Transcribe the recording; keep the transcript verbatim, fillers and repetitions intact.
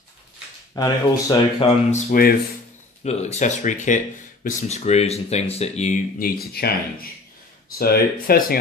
And it also comes with a little accessory kit with some screws and things that you need to change. So first thing